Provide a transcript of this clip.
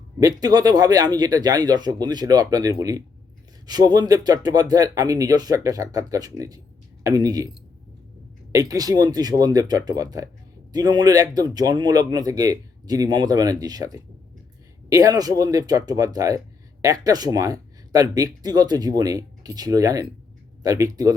ব্যক্তিগতভাবে আমি যেটা জানি দর্শক বন্ধু, সেটাও আপনাদের বলি। শোভনদেব চট্টোপাধ্যায়ের আমি নিজস্ব একটা সাক্ষাৎকার শুনেছি, আমি নিজে। এই কৃষিমন্ত্রী শোভনদেব চট্টোপাধ্যায় তৃণমূলের একদম জন্মলগ্ন থেকে যিনি মমতা ব্যানার্জির সাথে, এহেন শোভনদেব চট্টোপাধ্যায় একটা সময় তার ব্যক্তিগত জীবনে কি ছিল জানেন? তার ব্যক্তিগত